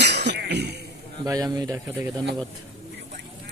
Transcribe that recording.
ভাই, আমি ঢাকা থেকে, ধন্যবাদ।